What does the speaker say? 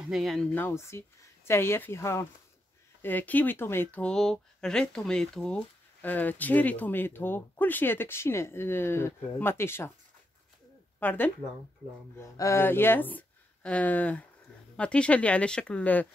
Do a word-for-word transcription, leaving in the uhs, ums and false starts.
هنايا عندنا aussi حتى هي فيها آه، kiwi tomato، red tomato، آه، cherry tomato، كلشي هذاك الشيء آه، مطيشه. Pardon؟ Plum, plum one. آه yes، آه مطيشه اللي على شكل.